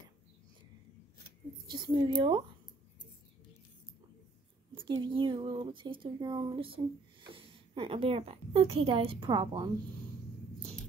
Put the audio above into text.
Let's just move you. Let's give you a little taste of your own medicine. Alright, I'll be right back. Okay, guys, problem.